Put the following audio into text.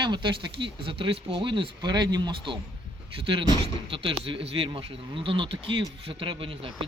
Маємо теж такі за 3,5 з переднім мостом. 4 на 4. То теж звір машина. Ну, такі вже треба, не знаю,